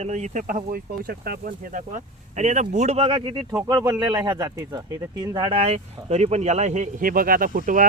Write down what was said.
इथे पाहू शकता आपण, हे दाखवा. आणि आता बूट बघा किती ठोकळ बनलेला आहे ह्या जातीचं. इथे तीन झाडं आहे तरी पण याला हे हे बघा आता फुटवा.